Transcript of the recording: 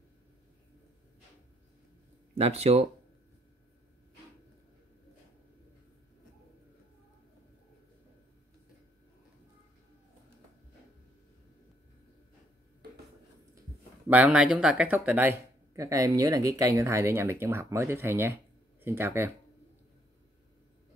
Đáp số. Bài hôm nay chúng ta kết thúc tại đây. Các em nhớ đăng ký kênh của thầy để nhận được những bài học mới tiếp theo nhé. Xin chào các em.